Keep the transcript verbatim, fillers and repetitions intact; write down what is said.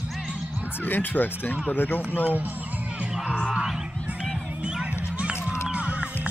It's interesting, but I don't know.